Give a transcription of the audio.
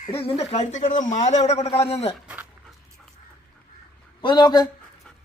എടി, നിന്റെ കഴുത്തിൽ കിടന്ന മാല എവിടെ കൊണ്ട് കളഞ്ഞെന്ന് പോയി നോക്ക്.